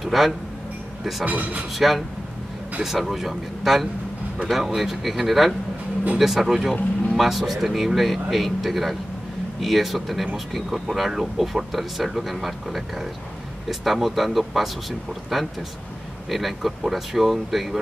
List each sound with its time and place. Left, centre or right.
0.0 s a sound: centre
1.2 s speech: right
1.8 s speech: centre